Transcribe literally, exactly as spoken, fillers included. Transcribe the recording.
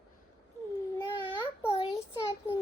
ನಾ ಪೊಲೀಸ್.